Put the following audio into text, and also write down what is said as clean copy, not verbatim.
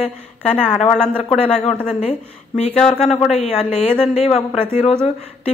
కానీ ఆడవాళ్ళందరికీ కూడా ఇలాగే ఉంటుందండి. మీకు ఎవరికైనా కూడా లేదండి బాబు ప్రతిరోజు.